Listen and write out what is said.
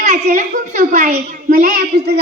वाचायला खूप सोपं आहे. मला या पुस्तकात.